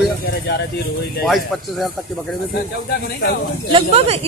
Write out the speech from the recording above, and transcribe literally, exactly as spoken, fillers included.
बाईस पच्चीस हजार तक के बकरे बिके। लगभग।